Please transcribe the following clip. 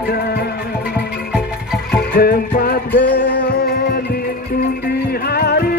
Tempat berlindung di hari.